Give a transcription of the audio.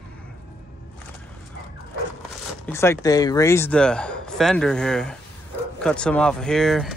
Looks like they raised the fender here. Cut some off of here.